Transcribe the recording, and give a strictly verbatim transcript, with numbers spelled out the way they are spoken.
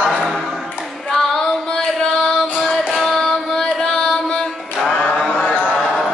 Rama Rama Rama Rama.